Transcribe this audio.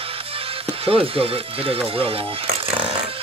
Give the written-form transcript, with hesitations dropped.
So let's go video go real long.